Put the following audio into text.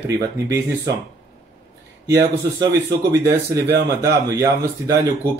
Privatnim biznisom. Iako su se ovi sukobi desili veoma davno, javnost i dalje.